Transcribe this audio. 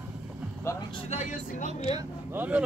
Bak bir kişi daha gelsin lan buraya. Ne yapıyorsun?